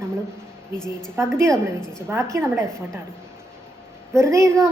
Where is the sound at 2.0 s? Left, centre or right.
Centre.